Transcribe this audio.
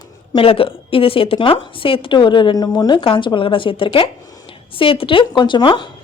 மிளகு இதை சேர்த்துக்கலாம். சேர்த்துட்டு ஒரு 2-3 காஞ்ச மிளகு நான் சேர்த்துருக்கேன். சேர்த்துட்டு கொஞ்சமாக